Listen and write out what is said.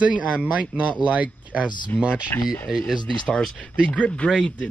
Thing I might not like as much is these tires. They grip great.